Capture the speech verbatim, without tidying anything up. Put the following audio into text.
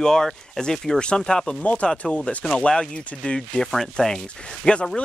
are as if you're some type of multi-tool that's gonna allow you to do different things. Because I really